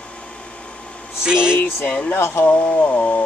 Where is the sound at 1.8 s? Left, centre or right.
Left.